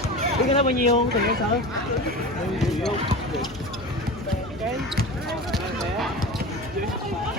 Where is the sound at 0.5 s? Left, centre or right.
Centre.